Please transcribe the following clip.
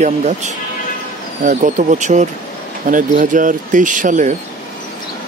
আম গাছ গত বছর মানে 2023 সালের।